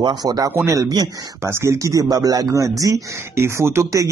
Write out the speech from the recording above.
A, fò w ta konnen l byen, paske l kite bab la grandi, e foto k te.